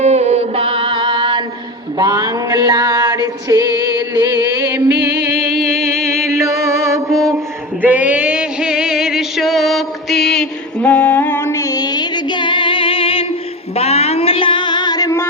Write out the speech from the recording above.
ভগবান। বাংলার ছেলে মেয়ে লঘু দেহের শক্তি মনের জ্ঞান, বাংলার।